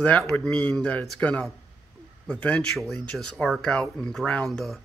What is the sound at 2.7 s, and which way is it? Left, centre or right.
Speech, centre.